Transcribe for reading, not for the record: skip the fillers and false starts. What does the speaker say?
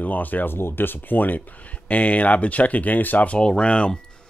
Launch day, I was a little disappointed. And I've been checking GameStops all around.